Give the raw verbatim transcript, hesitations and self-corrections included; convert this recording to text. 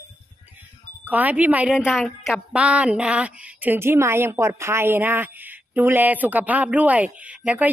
ขอให้พี่ไหมเดินทางกลับบ้านนะคะถึงที่หมายอย่างปลอดภัยนะ ดูแลสุขภาพด้วย แล้วก็